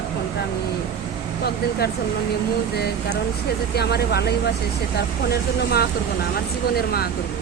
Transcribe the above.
ফোনটা আমি কয়েকদিনকার জন্য নেবো, যে কারণ সে যদি আমারে ভালোই বাসে, সে তার ফোনের জন্য মা করবো না, আমার জীবনের মা করবো।